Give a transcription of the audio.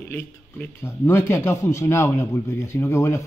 Listo, ¿viste? Claro, no es que acá funcionaba una pulpería, sino que vos la